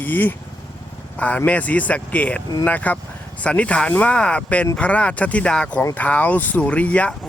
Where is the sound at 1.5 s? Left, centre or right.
Centre.